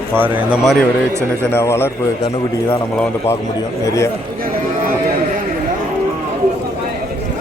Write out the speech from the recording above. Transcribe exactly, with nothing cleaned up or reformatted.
பாருங்க, இந்த மாதிரி ஒரு சின்ன சின்ன வளர்ப்பு கன்றுக்குட்டிக்கு தான் நம்மளாம் வந்து பார்க்க முடியும் நிறைய.